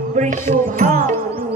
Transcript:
Vrishabhanu.